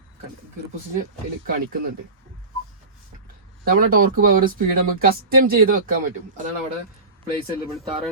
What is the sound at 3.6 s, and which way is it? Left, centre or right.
Speech, right.